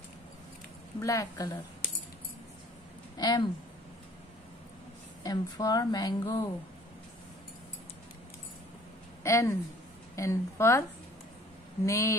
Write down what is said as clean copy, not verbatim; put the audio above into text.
Black color. M, M for mango. N, N for nail.